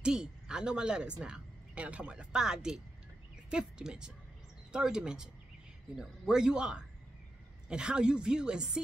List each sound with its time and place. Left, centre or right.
0.0 s speech: centre